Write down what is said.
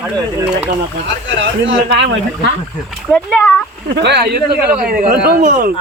काय माहिती?